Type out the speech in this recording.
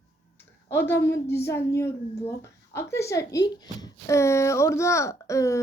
Odamı düzenliyorum vlog. Arkadaşlar ilk orada.